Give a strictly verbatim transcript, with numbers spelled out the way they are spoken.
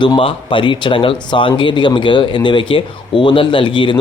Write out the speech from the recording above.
പുതുമ, പരീക്ഷണങ്ങൾ, സാങ്കേതിക മികവ് എന്നിവയ്ക്ക് ഊന്നൽ നൽകിയിരുന്നു.